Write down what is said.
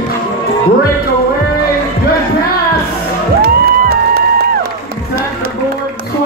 Breakaway, good pass. Attack the board.